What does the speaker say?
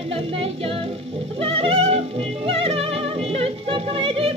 Le meilleur. Voilà, voilà le secret du